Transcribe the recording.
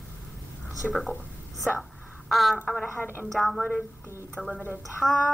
Super cool. So I went ahead and downloaded the delimited tab.